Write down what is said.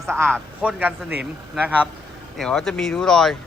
สะอาดพ่นกันสนิมนะครับเดี๋ยวจะมีริ้วรอย